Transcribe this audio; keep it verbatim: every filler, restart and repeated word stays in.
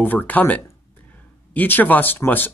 Overcome it. Each of us must